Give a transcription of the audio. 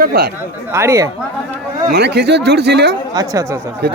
ব্যাপার। আড়িয়ে। মানে খেজুর ঝুড় ছিল। আচ্ছা আচ্ছা আচ্ছা।